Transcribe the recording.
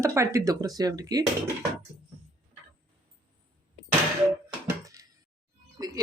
పట్టిద్ది ఒకసేపటికి.